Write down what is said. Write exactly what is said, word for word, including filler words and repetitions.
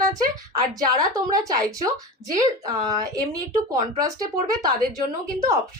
আছে। আর যারা তোমরা চাইছো যে আহ, এমনি একটু কন্ট্রাস্টে পড়বে, তাদের জন্যও কিন্তু অপশন।